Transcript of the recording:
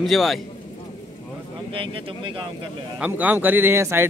जी भाई, हम कहेंगे तुम भी काम कर लो यार। हम काम कर ही रहे हैं साइड।